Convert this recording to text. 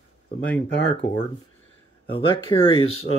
The main power cord. Now that carries